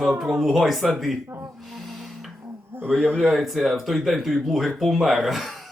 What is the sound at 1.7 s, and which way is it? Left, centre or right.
Gasp, centre.